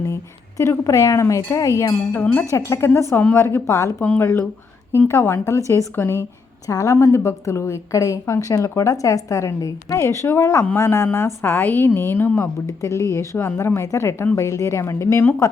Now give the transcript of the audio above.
తిరుగు ప్రయాణం అయితే అయ్యాము. ఉన్న చెట్ల కింద సోమవారికి పాలు పొంగళ్ళు ఇంకా వంటలు చేసుకొని చాలామంది భక్తులు ఇక్కడే ఫంక్షన్లు కూడా చేస్తారండి. ఆ యశు వాళ్ళ అమ్మా నాన్న, సాయి, నేను, మా బుడ్డి తల్లి, యశు అందరం అయితే రిటర్న్ బయలుదేరామండి. మేము.